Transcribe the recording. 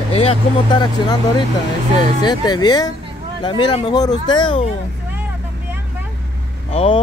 ¿Ella cómo está reaccionando ahorita? ¿Se siente bien? ¿La mira mejor usted o? También, ¿ves? Oh.